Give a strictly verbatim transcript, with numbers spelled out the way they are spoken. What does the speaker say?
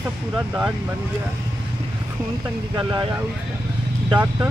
सब पूरा दाग बन गया, खून तक निकल आया उसका। डॉक्टर।